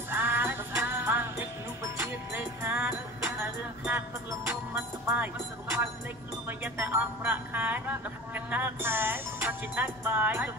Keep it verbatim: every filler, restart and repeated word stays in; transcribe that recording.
ស្អាតបានតិចនោះបជាត្រូវខាតកុំគិតតែរឿងខាតផឹកល្មមមកសបាយកុំឲ្យភ្លេចខ្លួនប្រយ័ត្នតែអស់ប្រាក់ខែដល់កណ្ដាលខែប្រកាសជាដាច់បាយ។